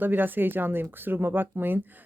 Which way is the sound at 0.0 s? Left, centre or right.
Right.